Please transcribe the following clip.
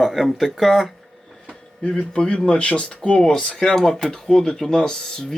МТК. І відповідно частково схема підходить у нас.